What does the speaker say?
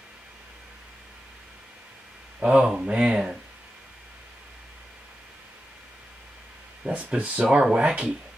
Oh, man. That's bizarre wacky.